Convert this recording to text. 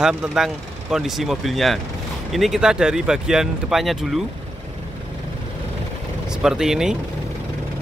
Tentang kondisi mobilnya. Ini kita dari bagian depannya dulu. Seperti ini.